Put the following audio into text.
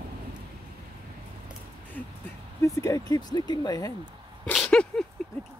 This guy keeps licking my hand.